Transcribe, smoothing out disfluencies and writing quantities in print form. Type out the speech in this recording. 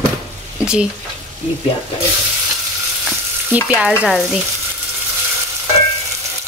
जी। ये प्याज डाल। ये प्याज डाल दी।